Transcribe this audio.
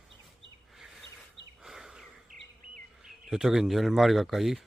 저쪽엔 10마리 가까이.